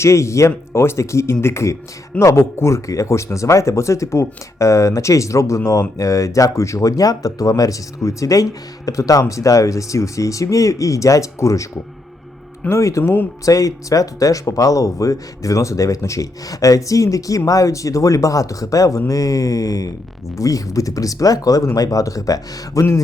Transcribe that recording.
Ще є ось такі індики, ну або курки, як хочете називайте, бо це, типу, на честь зроблено дякуючого дня, тобто в Америці святкують цей день, тобто там сідають за стіл всією сім'єю і їдять курочку. Ну і тому це свято теж попало в 99 ночей. Ці індики мають доволі багато ХП, вони їх вбити, в принципі, легко, але вони мають багато ХП. Вони не